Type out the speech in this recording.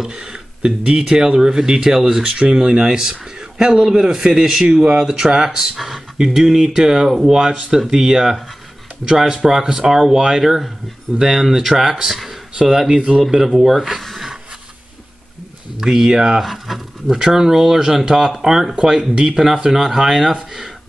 The detail, the rivet detail is extremely nice. Had a little bit of a fit issue, the tracks. You do need to watch that the drive sprockets are wider than the tracks, so that needs a little bit of work. The return rollers on top aren't quite deep enough, they're not high enough.